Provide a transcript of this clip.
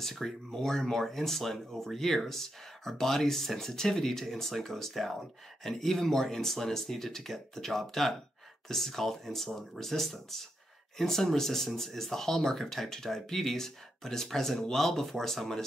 Secrete more and more insulin over years, our body's sensitivity to insulin goes down, and even more insulin is needed to get the job done. This is called insulin resistance. Insulin resistance is the hallmark of type 2 diabetes, but is present well before someone is